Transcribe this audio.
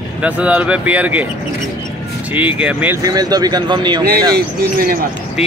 10,000 रुपये पेयर के। ठीक है, मेल फीमेल तो अभी कंफर्म नहीं होंगे ना? नहीं, 3 महीने बाद।